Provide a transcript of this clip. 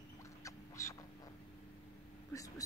بوس بوس.